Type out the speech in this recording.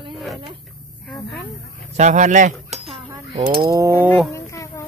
20,000 20,000 ເລີຍ. ໂອ້